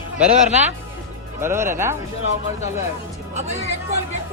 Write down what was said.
बरोबर ना? बरोबर आहे ना?